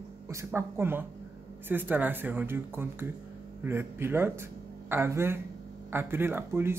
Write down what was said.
On ne sait pas comment. C-Star s'est rendu compte que le pilote avait appelé la police.